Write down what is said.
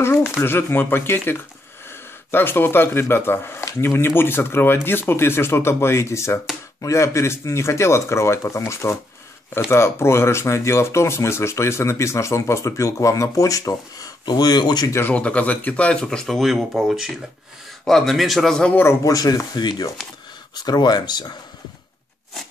Лежит мой пакетик. Так что вот так, ребята, не бойтесь открывать диспут, если что-то боитесь. Ну, я не хотел открывать, потому что это проигрышное дело в том смысле, что если написано, что он поступил к вам на почту, то вы очень тяжело доказать китайцу то, что вы его получили. Ладно, меньше разговоров, больше видео. Вскрываемся.